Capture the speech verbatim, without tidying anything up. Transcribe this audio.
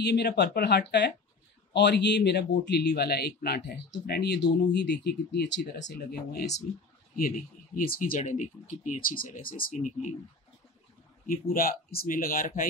ये मेरा purple heart का है और ये मेरा बोट लिली वाला एक प्लांट है। तो फ्रेंड ये दोनों ही देखिए कितनी अच्छी तरह से लगे हुए हैं इसमें। ये देखिए, ये इसकी जड़ें देखिए कितनी अच्छी तरह से इसकी निकली हुई है। ये पूरा इसमें लगा रखा है।